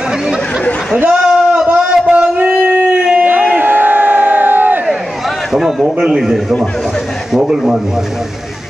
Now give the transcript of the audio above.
કમા મોગલની છે, કમા મોગલ માની.